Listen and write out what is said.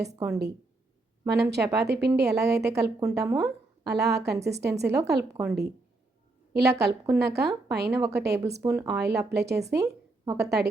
చేసుకోండి. మనం చపాతీ పిండి ఎలాగైతే కలుపుకుంటామో అలా ఆ కన్సిస్టెన్సీలో కలుపుకోండి. ఇలా కలుపుకున్నాక పైన 1 table spoon oil apply చేసి ఒక తడి.